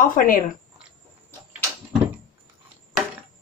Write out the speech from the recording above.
Of பண்ணிடுறேன்.